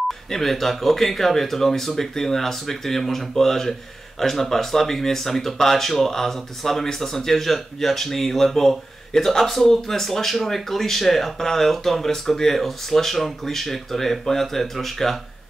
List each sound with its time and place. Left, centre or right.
0.3 s speech: centre